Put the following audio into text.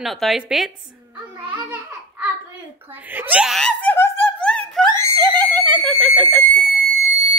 Not those bits. I made it a blue cushion. Yes, it was the blue cushion!